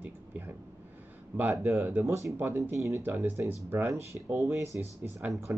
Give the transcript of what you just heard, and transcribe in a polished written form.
Behind. But the most important thing you need to understand is branch, it always is unconnected.